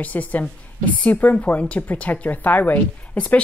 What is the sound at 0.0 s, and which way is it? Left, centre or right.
A woman's voice, left.